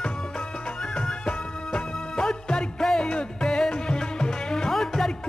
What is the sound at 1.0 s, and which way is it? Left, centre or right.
Music of bollywood, left.